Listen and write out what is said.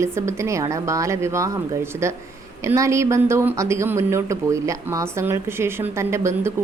എലിസബത്തിനെയാണ് ബാല വിവാഹം കഴിച്ചത്. എന്നാൽ ഈ ബന്ധവും അധികം മുന്നോട്ട് പോയില്ല. മാസങ്ങൾക്ക് ശേഷം തന്റെ ബന്ധു.